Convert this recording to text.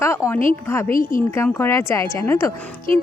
অনেকভাবেই ইনকাম করা যায়, জানো তো। কিন্তু।